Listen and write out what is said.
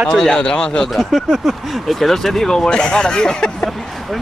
Vamos a hacer otra, vamos a hacer otra. Es que no sé, tío, cómo poner la cara, tío.